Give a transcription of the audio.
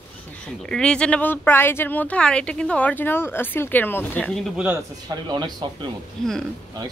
খুব সুন্দর। রিজনেবল প্রাইজের মধ্যে। আর এটা কিন্তু অরিজিনাল সিল্কের মধ্যে। দেখে কিন্তু বোঝা যাচ্ছে শাড়িগুলো অনেক সফটের মধ্যে, অনেক।